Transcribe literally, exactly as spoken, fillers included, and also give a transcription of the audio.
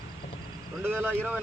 రెండు వేల ఇరవై.